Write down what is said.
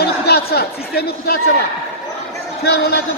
Худат шав, системи худат шава. Ту ҳолати.